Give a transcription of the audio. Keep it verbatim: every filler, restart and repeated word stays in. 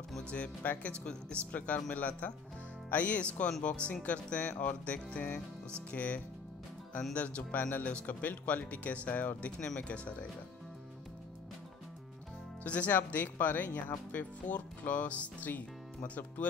मुझे पैकेज कुछ इस प्रकार मिला था। आइए इसको अनबॉक्सिंग करते हैं और देखते हैं उसके अंदर जो पैनल है उसका बिल्ड क्वालिटी कैसा है और दिखने में कैसा रहेगा। तो जैसे आप देख पा रहे हैं यहाँ पे four cross three मतलब ट्वेल्व।